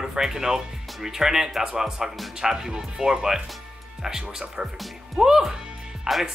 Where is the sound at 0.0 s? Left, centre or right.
Centre.